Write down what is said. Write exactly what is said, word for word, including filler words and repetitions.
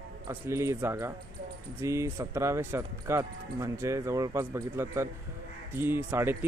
असलेली ही जागा, जी सतराव्या शतकात म्हणजे जवळपास बघितलं तर ती साडेतीन.